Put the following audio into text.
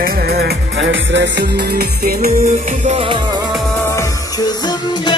Asrasin seni Xudo. Ko'zimga.